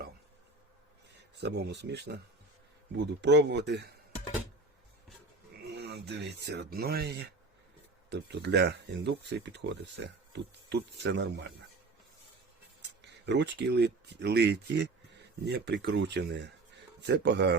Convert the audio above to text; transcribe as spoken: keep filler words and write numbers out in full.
Самому смішно. Буду пробувати. Ну, дивіться, одної. Тобто для індукції підходить все. Тут, тут все нормально. Ручки литі, литі, не прикручені. Це погано.